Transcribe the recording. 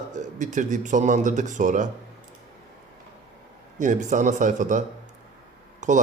Bitir deyip sonlandırdık sonra. Yine bizi ana sayfada kolay.